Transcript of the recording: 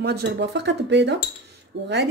تجربوها فقط بيضة وغادي.